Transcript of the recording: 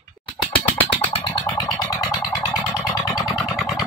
(no speech)